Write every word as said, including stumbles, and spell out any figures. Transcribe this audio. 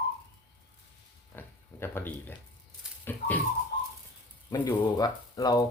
อ่ะมันจะพอดีเลย มันอยู่ก็เรา